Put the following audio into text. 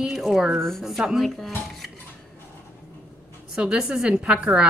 Or something like that. So this is in Pucara.